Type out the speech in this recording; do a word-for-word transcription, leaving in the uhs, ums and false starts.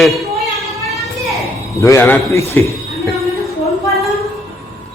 দই আনা কি? আমি আপনাকে ফোন করলাম।